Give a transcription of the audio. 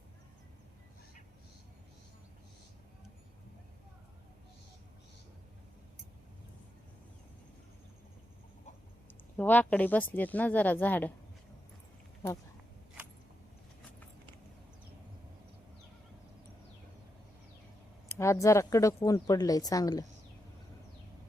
वाकडे बसलेत ना जरा झाड. आज जरा कडक ऊन पडलंय चांगलं.